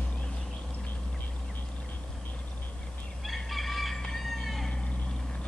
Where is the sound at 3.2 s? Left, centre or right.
Centre.